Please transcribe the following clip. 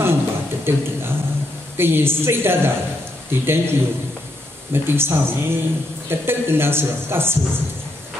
ပါ တတုတ်တနာ။ ကရင်စိတ်ဓာတ်သာ ဒီတိုင်းပြည်ကို မတည်ဆောက်ရင် တတုတ်တနာဆိုတာ သတ်ဆို။